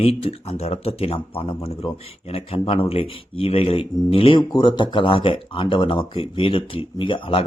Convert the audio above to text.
நினைத்து அந்த இரத்தத்தை நாம் பானம் பண்ணுகிறோம். என கண்பானவர்களே, இவைகளை நினைவு கூறத்தக்கதாக ஆண்டவர் நமக்கு வேதத்தில் மிக அழகாக.